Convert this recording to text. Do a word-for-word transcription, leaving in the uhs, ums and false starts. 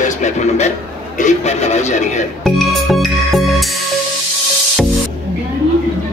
Platform number एक पर लगाई जा रही है।